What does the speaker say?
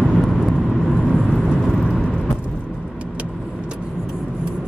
(no speech)